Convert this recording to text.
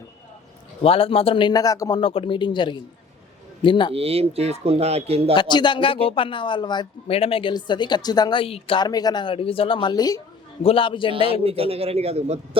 వాళ్ళది మాత్రం నిన్న కాక మొన్న ఒకటి మీటింగ్ జరిగింది నిన్న. ఏం చేసుకున్నా కింద ఖచ్చితంగా గోపన్న వాళ్ళ వైఫ్ మేడమే గెలుస్తుంది. ఖచ్చితంగా ఈ కార్మిక నగర్ డివిజన్లో మళ్ళీ గులాబీ జెండా ఎగురుతుంది. నగరని కాదు, మొత్తం.